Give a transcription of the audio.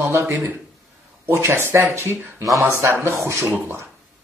Olanlar demir. O kəslər ki, namazlarında xuşuludular.